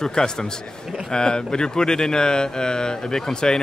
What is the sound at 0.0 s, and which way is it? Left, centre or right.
Speech, centre.